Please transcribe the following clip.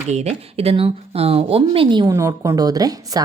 ಇದೆ. ಇದನ್ನು ಒಮ್ಮೆ ನೀವು ನೋಡ್ಕೊಂಡು ಹೋದರೆ ಸಾಕು.